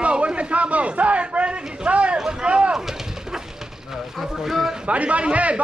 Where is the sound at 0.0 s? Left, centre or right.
Right.